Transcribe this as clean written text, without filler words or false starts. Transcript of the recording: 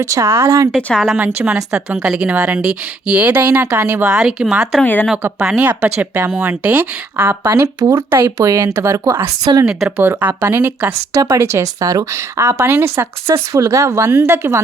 చాలా అంటే చాలా మంచి మనస్తత్వం కలిగిన వారండి. ఏదైనా కానీ వారికి మాత్రం ఏదైనా ఒక పని అప్పచెప్పాము అంటే ఆ పని పూర్తయిపోయేంత వరకు అస్సలు నిద్రపోరు. ఆ పనిని కష్టపడి చేస్తారు. ఆ పనిని సక్సెస్ఫుల్గా 100కి